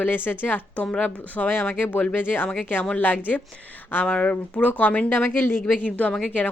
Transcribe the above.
চলে এসেছে। আর তোমরা সবাই আমাকে বলবে যে আমাকে কেমন লাগছে, আমার পুরো কমেন্টে আমাকে লিখবে কিন্তু আমাকে।